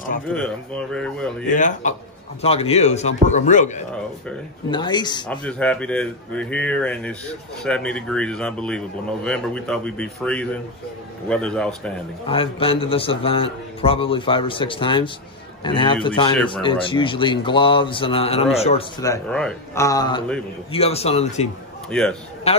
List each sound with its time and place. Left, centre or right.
0.3 s a man's voice: centre
1.5 s a man's voice: left
4.6 s speech: centre
5.3 s a man's voice: centre
12.3 s a man's voice: centre
21.9 s a man's voice: centre
22.5 s a man's voice: left